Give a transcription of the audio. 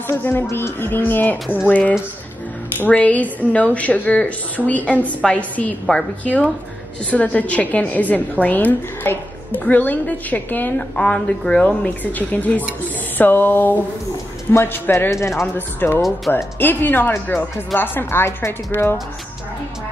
Also gonna be eating it with Ray's no sugar sweet and spicy barbecue, just so that the chicken isn't plain. Like, grilling the chicken on the grill makes the chicken taste so much better than on the stove, but if you know how to grill, because last time I tried to grill,